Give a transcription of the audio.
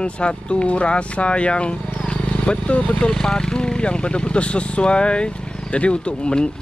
Satu rasa yang betul-betul padu, yang betul-betul sesuai. Jadi untuk